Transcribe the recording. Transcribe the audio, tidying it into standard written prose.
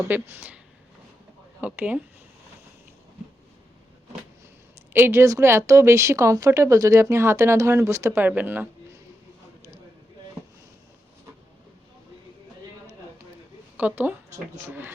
হবে। ওকে, এই ড্রেসগুলো এত বেশি কমফোর্টেবল, যদি আপনি হাতে না ধরেন বুঝতে পারবেন না। কত?